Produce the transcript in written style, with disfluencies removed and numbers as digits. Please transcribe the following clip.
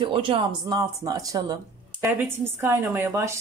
Ocağımızın altını açalım. Şerbetimiz kaynamaya başladı.